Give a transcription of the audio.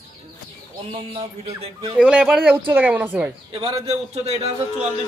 অন্য অন্য ভিডিও দেখবে। এগুলো এবারে যে উচ্চতা কেমন আছে ভাই? এবারে যে উচ্চতা এটা আছে 44।